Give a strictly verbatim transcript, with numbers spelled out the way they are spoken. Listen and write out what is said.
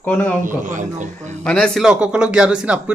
Konang ongko. Mane silo okokolo gyaru sin.